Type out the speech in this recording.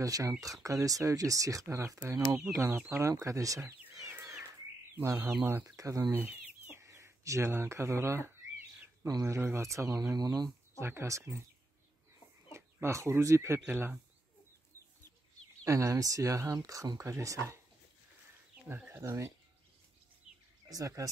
Тухм кадеса, ҷе сихта рафта, ино будана парам кадеса. Марҳамат, кадоми желанка дора, номерои ватсапа мемонам, заказ кунед. Ба хурӯзи пепеланд. Инами сияҳам тухм кадеса. Кадоми заказ.